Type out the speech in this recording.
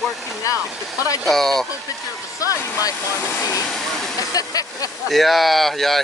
Working out. But I did get a cool picture of the sun you might want to see. Yeah, I